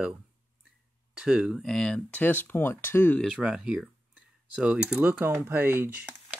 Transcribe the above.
2, and test point 2 is right here. So if you look on page